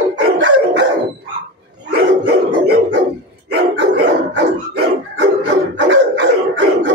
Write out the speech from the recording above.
(no speech)